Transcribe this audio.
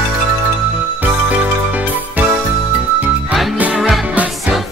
I'm gonna wrap myself.